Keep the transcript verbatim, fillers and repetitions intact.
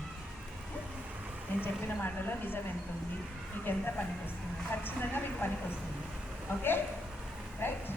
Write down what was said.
నేను చెప్పిన మాటలో నిజం ఎంత ఉంది, మీకు ఎంత పనికి వస్తుంది? ఖచ్చితంగా మీకు పనికి వస్తుంది. Okay, right.